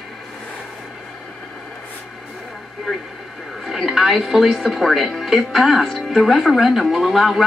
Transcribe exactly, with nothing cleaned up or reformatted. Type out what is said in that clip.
And I fully support it. If passed, the referendum will allow